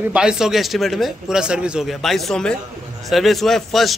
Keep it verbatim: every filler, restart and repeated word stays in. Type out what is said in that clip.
बाईस सौ के एस्टिमेट में पूरा सर्विस हो गया, बाईस सौ में सर्विस हुआ है। फर्स्ट।